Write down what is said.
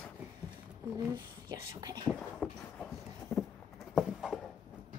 Yes, okay.